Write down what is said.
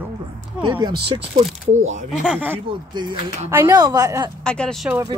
Baby, I'm 6'4". I mean, people. I know, but I got to show everybody.